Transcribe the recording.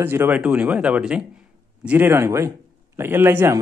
0/2 हुने भयो, यतापट्टि चाहिँ 0 रहने भयो है। ल यसलाई चाहिँ हाम्रो।